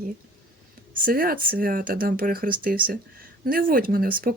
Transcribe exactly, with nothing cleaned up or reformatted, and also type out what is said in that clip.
Свят, свят, Адам перехрестився. Не водь мене в.